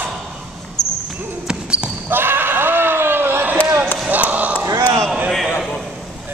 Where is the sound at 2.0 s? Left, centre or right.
Right.